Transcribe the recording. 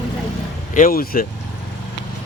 એવું છે.